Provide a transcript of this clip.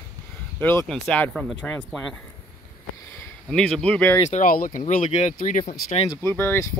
They're looking sad from the transplant. And these are blueberries. They're all looking really good. 3 different strains of blueberries.